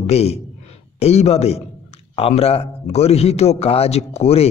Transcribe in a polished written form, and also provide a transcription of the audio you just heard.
এইভাবে আমরা গর্হিত কাজ করে।